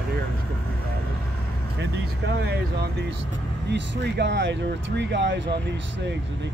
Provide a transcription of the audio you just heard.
Air is going on it. And these guys on these three guys, there were three guys on these things, and they